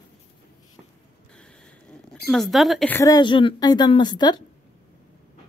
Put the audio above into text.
مصدر. إخراج أيضا مصدر.